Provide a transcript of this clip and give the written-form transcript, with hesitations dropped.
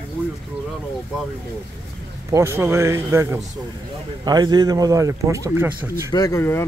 Ujutru rano obavimo poslove i begamo. Ajde, idemo dalje, pošto krastavci. I begaju, ja.